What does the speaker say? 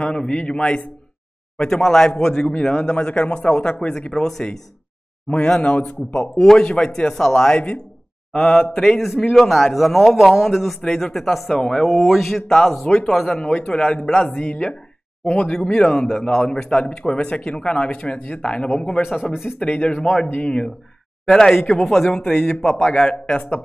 O vídeo, mas vai ter uma live com o Rodrigo Miranda, mas eu quero mostrar outra coisa aqui para vocês. Amanhã não, desculpa. Hoje vai ter essa live. Trades milionários, a nova onda dos traders de ostentação. É hoje, tá? Às 8 horas da noite, horário de Brasília, com o Rodrigo Miranda, da Universidade do Bitcoin. Vai ser aqui no canal Investimentos Digitais. Nós vamos conversar sobre esses traders mordinhos. Espera aí que eu vou fazer um trade para pagar esta.